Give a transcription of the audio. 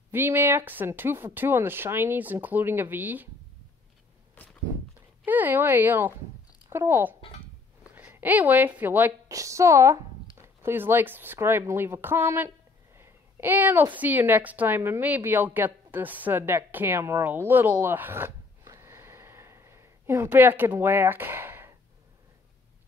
VMAX and 2 for 2 on the shinies, including a V. Anyway, you know, good all. Anyway, if you liked what you saw, please like, subscribe, and leave a comment. And I'll see you next time, and maybe I'll get this neck camera a little, you know, back in whack.